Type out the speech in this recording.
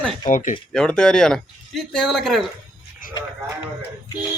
Okay, എവിടുത്തെ കാര്യമാണ്? ഈ തേവലക്കര.